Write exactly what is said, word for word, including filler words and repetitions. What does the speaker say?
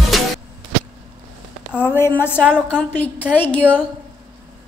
હવે મસાલો કમ્પ્લીટ થઈ ગયો.